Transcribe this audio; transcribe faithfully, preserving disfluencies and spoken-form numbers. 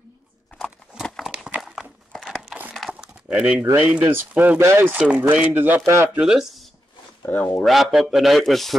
And Ingrained is full, guys, so Ingrained is up after this. And then we'll wrap up the night with